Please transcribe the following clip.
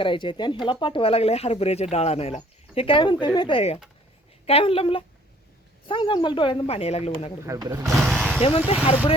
करायचे ते आणि ह्याला पाठवायला लागले हरभऱ्याचे डाळ आणायला. हे काय म्हणते माहित आहे का? काय म्हणलं मला सांग सांग, मला डोळ्यातून पाणी यायला लागलं उन्हाकडे. हे म्हणते हरभरे.